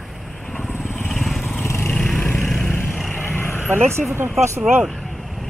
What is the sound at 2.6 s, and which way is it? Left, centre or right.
Vehicle, left.